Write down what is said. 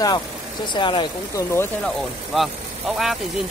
Sao chiếc xe này cũng tương đối thế là ổn. Vâng, ốc ác thì zin.